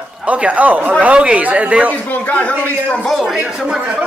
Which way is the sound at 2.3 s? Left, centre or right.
Left.